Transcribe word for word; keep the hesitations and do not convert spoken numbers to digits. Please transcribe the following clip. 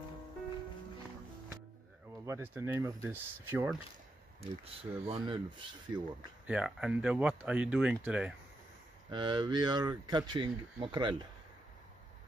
What is the name of this fjord? It's uh, Vanylvsfjord. Yeah, and uh, what are you doing today? Uh, we are catching mackerel.